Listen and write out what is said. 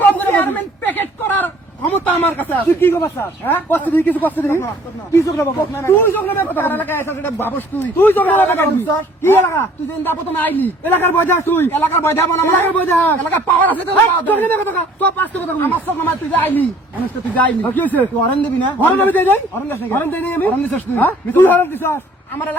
Chairman packet করার ক্ষমতা আমার কাছে আছে। তুই কি করবাস স্যার? হ্যাঁ? কষ্ট দেখি, কিছু কষ্ট দেখি। তুই চোখ না বাবা, তুই চোখ না কথা। কার এলাকায় এসেছিস সেটা ভাবস তুই। তুই চোখ না কথা বলছিস। কি এলাকা? তুই যেদিন প্রথমে আইলি। এলাকার বয়স তুই। এলাকার বয়দা বানা। এলাকার বয়দা। এলাকার পাওয়ার আছে তো। চোখ না কথা, সব পাঁচটা কথা কবি। আমার চোখ নামায় তুই যে আইলি, মানুষটা তুই যে আইলি। হ্যাঁ, কি হয়েছে? তুই হরেন দিবি না? হরেন আমি দেই নাই। হরেন দিস নাকি? হরেন দেই নাই আমি। হরেন দিছিস তুই? হ্যাঁ? তুই হরেন দিছিস। আমার।